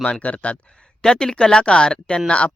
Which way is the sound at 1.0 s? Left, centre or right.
Left.